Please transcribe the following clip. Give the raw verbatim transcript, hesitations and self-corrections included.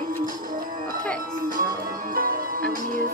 Okay, so I'm gonna use